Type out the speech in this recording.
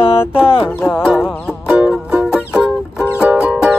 Da da.